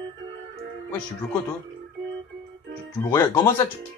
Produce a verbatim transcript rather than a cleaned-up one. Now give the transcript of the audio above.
Ouais, tu veux quoi, toi? Tu, tu me regardes. Comment ça tu...